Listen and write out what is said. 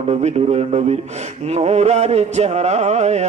নবী, নূরের নবীর নূরানি চেহারায়।